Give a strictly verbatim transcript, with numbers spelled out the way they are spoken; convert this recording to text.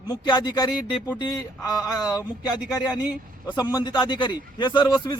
मुख्य अधिकारी, डेप्युटी मुख्य अधिकारी आणि संबंधित अधिकारी हे सर्वस्वी.